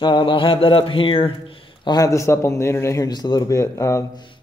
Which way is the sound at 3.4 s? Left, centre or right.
Left.